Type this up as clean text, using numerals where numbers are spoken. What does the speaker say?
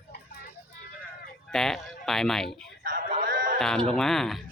แตะปลายไม้ ตามลงมา